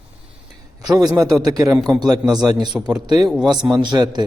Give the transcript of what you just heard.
Якщо ви візьмете отакий ремкомплект на задні супорти, у вас манжети.